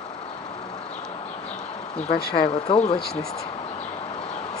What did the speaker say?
Небольшая вот облачность.